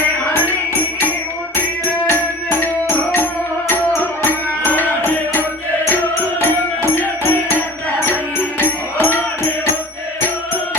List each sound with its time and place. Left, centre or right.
0.3 s music: left
6.9 s music: left